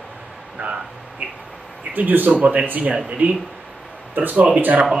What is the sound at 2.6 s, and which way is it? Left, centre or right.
Speech, right.